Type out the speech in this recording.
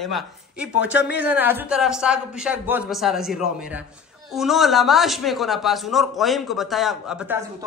این پاچه می‌زنه از اون طرف سگ و پیشک باز به سر از این راه می‌ره، اونا لمش می‌کنه. پس اونا رو قایم که به از.